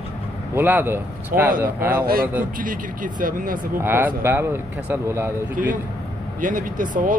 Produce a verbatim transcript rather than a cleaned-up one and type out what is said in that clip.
Bo'ladi, chiqadi. Ha, orada ko'pchilik kirib ketsa, bir narsa bo'lib qolsa. Ha, baribir kasal bo'ladi. Keyin yana bitta savol.